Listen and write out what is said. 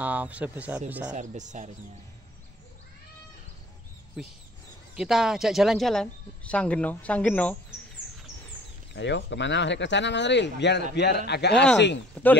Sebesar-besar. Sebesar-besarnya. Wih. Kita ajak jalan-jalan. Sanggeno, Sanggeno. Ayo, kemana Mas? Ke sana Mas Ril, biar agak asing. Betul.